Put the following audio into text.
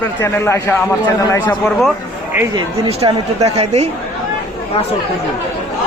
Channel আইসা, আমার channel আইসা পড়বো। এই যে জিনিসটা আমি একটু দেখাই দিই। পাসওয়ার্ড।